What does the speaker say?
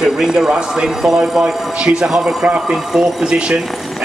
Ringa Russ, then followed by She's a Hovercraft in fourth position.